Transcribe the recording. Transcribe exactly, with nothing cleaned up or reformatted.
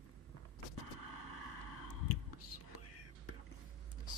Sleep.